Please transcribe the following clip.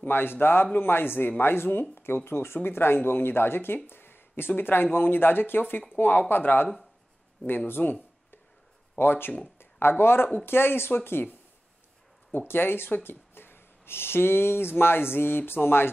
mais W mais Z mais 1, que eu estou subtraindo uma unidade aqui, e subtraindo uma unidade aqui eu fico com A ao quadrado menos 1. Ótimo. Agora, o que é isso aqui? O que é isso aqui? X mais Y mais